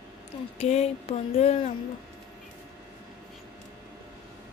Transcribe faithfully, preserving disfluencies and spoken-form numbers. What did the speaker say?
Okay, இப்போ வந்து நம்ம.